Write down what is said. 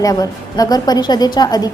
आल्यावर नगर परिषदेच्या.